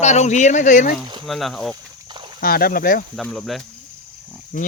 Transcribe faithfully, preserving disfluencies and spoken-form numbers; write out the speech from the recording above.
ปลาทองสีเห็นไหมเคยเห็นไหม นั่นน่ะออก อ่าดำหลับแล้ว ดำหลบเลย